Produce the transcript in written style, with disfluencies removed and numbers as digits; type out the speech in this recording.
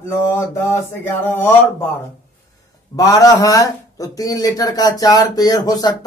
9, 10, 11 और 12, 12 है तो 3 लीटर का 4 पेयर हो सकता।